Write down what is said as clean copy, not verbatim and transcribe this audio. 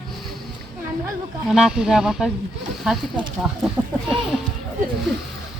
নাতিরা আবার খাসি কাটা।